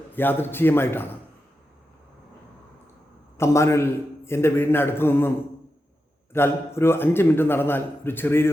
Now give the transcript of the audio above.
യാദൃച്ഛികമായിട്ടാണ്. തമ്പാനൂരിൽ എന്റെ വീടിനടുത്ത് നിന്നും ഒരു 5 മിനിറ്റ് നടന്നാൽ ഒരു ചെറിയൊരു